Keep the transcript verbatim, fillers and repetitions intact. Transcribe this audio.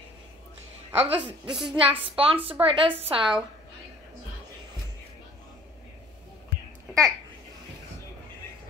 Oh, this, this is not sponsored by this, so. Okay.